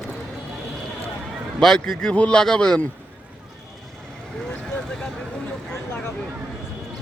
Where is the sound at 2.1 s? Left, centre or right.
Centre.